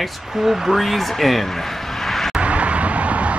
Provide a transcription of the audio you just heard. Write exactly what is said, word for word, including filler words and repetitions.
Nice cool breeze in.